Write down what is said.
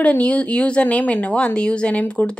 New user name என்னவோ அந்த user name கொடுத்து.